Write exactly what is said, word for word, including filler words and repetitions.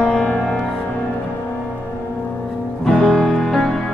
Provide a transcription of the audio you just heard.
(no speech)